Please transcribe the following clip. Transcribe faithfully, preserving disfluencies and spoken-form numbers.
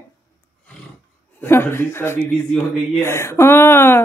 और दिशा भी बिजी हो गई है आज। हाँ।